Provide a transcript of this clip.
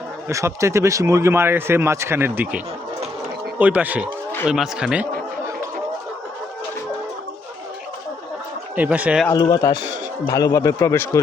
সবচাইতে বেশি মুরগি মারা গেছে মাঝখানের দিকে, ওই পাশে, ওই মাঝখানে। এই পাশে আলু বাতাস ভালোভাবে প্রবেশ করে।